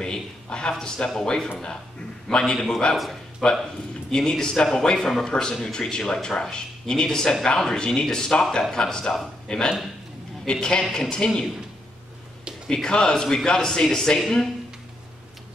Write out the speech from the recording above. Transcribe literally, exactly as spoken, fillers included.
Me, I have to step away from that. You might need to move out, but you need to step away from a person who treats you like trash. You need to set boundaries. You need to stop that kind of stuff. Amen? It can't continue. Because we've got to say to Satan,